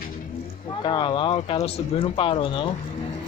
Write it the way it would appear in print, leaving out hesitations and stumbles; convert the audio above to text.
O carro lá, o cara subiu e não parou não.